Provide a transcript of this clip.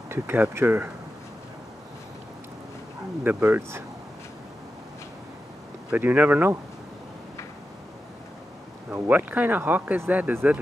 To capture the birds. But you never know. Now what kind of hawk is that? Is that